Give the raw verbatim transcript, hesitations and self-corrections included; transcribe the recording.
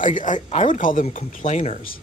I, I, I would call them complainers.